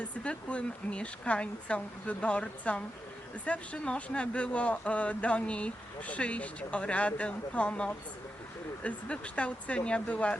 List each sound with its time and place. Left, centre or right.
0.3 s speech: centre